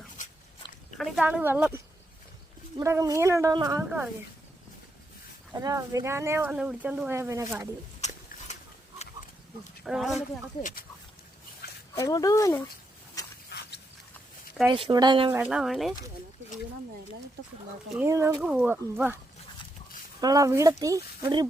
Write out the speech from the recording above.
ഇതാണ് വെള്ളം. ഇവിടെയൊക്കെ മീനുണ്ടോന്ന് ആർക്കും അറിയാം. അല്ല, വിരാനെ വന്ന് പിടിച്ചോണ്ട് പോയാൽ പിന്നെ കാര്യം. എങ്ങോട്ട് പോവാനെ? ഗൈസ്, ഇവിടെ ഞാൻ വെള്ളമാണ്. ഇനി നമുക്ക് പോവാം. വാ, നമ്മളാ വീടെത്തി. ഇവിടെ ഒരു.